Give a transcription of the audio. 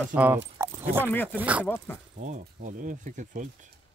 Ja. Det är bara en meter ner till vattnet. Ja, det är säkert fullt.